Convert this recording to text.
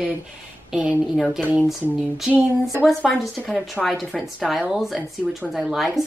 In, you know, getting some new jeans. It was fun just to kind of try different styles and see which ones I liked.